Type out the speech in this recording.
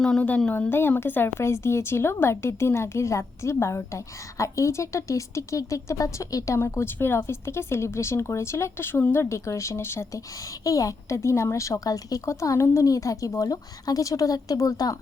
ননদ আর নন্দাই আমাকে সারপ্রাইজ দিয়েছিল বার্থডের দিন আগের রাত্রি 12টায়। আর এই যে একটা টেস্টি কেক দেখতে পাচ্ছ, এটা আমার কোচবিহার অফিস থেকে সেলিব্রেশন করেছিল একটা সুন্দর ডেকোরেশনের সাথে। এই একটা দিন আমরা সকাল থেকে কত আনন্দ নিয়ে থাকি বলো। আগে ছোট থাকতে বলতাম।